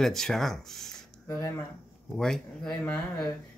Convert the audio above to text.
La différence. Vraiment. Oui. Vraiment.